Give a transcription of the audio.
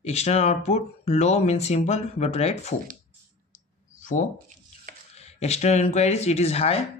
External output low means simple, we have to write 4. 4. External inquiries, it is high.